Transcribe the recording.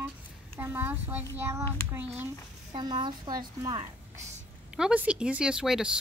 The most was yellow, green. The most was Mark's. What was the easiest way to